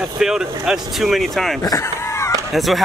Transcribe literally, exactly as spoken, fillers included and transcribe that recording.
Have failed us too many times. That's what